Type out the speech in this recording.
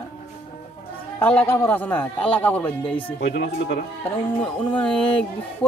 কালা কাপড় আছে না, কালা কাপড় বাঁধতে আইছে। কয়জন আছিল তারা? তারা অনুমানিক।